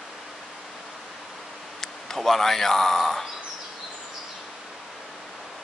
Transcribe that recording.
飛ばないな。